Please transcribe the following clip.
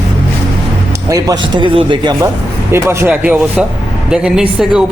এই পাশে থেকে যদি দেখি আমরা, এই পাশে একই অবস্থা। দেখেন নিচ থেকে।